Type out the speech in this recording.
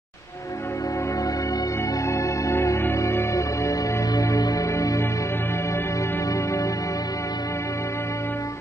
(no speech)